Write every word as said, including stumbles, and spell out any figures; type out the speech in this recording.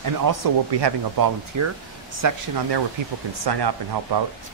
And also we'll be having a volunteer section on there where people can sign up and help out.